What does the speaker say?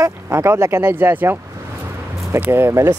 Encore de la canalisation. Fait que, ben là,